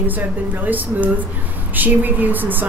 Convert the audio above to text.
Things have been really smooth. She reviews and signs.